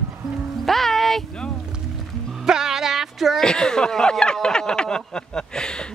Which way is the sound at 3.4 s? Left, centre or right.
Centre.